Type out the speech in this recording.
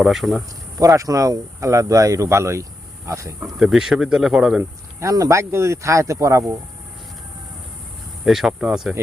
পড়াশোনা? পড়াশোনাও আল্লাহর দোয়া একটু ভালোই আছে। তো বিশ্ববিদ্যালয়ে পড়াবেন? এখন ভাগ্য যদি থাকে তো পড়াবো। এই স্বপ্ন আছে?